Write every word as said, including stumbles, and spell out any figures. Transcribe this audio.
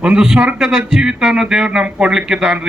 ಒಂದು ಸ್ವರ್ಗದ ಜೀವಿತವನ್ನು ದೇವ್ರು ನಮ್ಗೆ ಕೊಡ್ಲಿಕ್ಕಿದ್ದಾನ್ರಿ.